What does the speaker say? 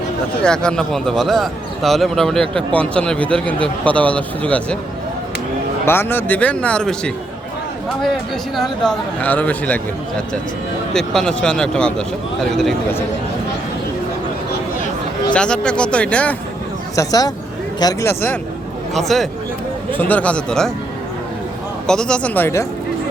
আচ্ছা, 51 পর্যন্ত বলে, তাহলে মোটামুটি একটা 55-এর ভিতর কিন্তু কথা বলার সুযোগ আছে। 52 দিবেন না আরও বেশি? না ভাই, বেশি না হলে দেওয়া যাবে না। হ্যাঁ, আরও বেশি লাগবে। আচ্ছা আচ্ছা, 53 54 একটা মাপ দর্শক, তার ভিতরে কিন্তু আছে। চাচারটা কত এটা? চাচা খেয়ারকিল আছেন? আছে সুন্দর খাচ্ছে তো না? কত চাচ্ছেন ভাই এটা?